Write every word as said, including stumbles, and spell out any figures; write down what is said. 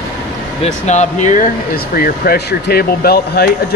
This knob here is for your pressure table belt height adjustment.